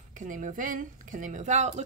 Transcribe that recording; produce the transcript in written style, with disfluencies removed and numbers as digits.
Can they move in? Can they move out? Look.